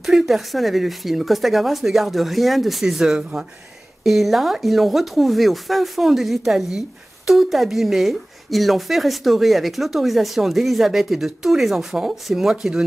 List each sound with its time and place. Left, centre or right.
0.0 s speech: centre
3.2 s speech: centre
4.0 s speech: centre